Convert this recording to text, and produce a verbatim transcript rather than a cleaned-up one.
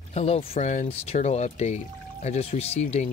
Hello friends, turtle update. I just received a